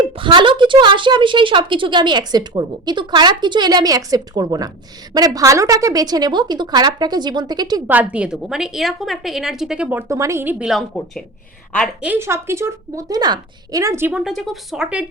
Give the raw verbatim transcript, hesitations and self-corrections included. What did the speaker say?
ভালো কিছু আসে, আমি সেই সব কিছুকে আমি অ্যাকসেপ্ট করব, কিন্তু খারাপ কিছু এলে আমি অ্যাকসেপ্ট করব না। মানে ভালোটাকে বেছে নেব, কিন্তু খারাপটাকে জীবন থেকে ঠিক বাদ দিয়ে দেবো। মানে এরকম একটা এনার্জি থেকে বর্তমানে ইনি বিলং করছেন। আর এই সব কিছুর মধ্যে না এনার জীবনটা যে খুব সর্টেড।